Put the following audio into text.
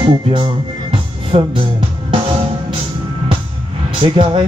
Ou bien femelle. Égaré.